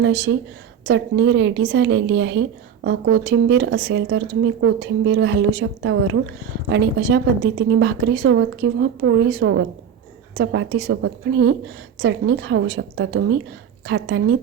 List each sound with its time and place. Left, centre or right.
0.0 s a woman's voice: right